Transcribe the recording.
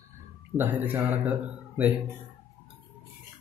എന്താ അതിന്റെ ചാറൊക്കെ ദേ.